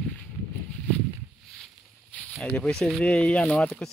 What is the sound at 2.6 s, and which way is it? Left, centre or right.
Speech, centre.